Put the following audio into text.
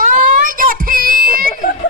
ยโยธิน